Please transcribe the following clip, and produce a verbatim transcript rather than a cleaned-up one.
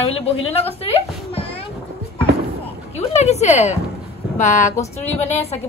বুলি বহিলো ন কস্তুৰী? কিউট লাগিছে বা কস্তুৰী মানে চাকি।